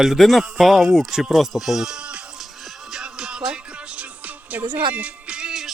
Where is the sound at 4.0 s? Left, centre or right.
Right.